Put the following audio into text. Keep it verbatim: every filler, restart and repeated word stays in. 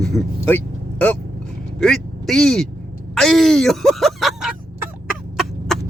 เฮ้ยเอ๊บ เฮ้ยตีไอ้